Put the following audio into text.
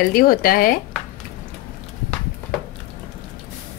Healthy होता है।